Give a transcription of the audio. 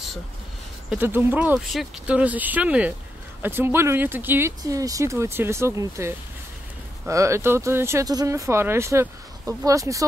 Это думбро вообще какие-то защищенные. А тем более у них такие, видите, ситватели согнутые. Это вот означает уже мифар. А если у вас не